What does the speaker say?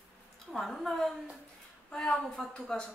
No, non avevamo fatto caso.